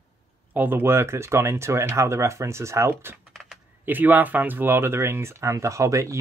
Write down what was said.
All the work that's gone into it and how the reference has helped. If you are fans of Lord of the Rings and The Hobbit, you